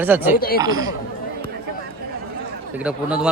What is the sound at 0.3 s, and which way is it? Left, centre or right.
Speech, left.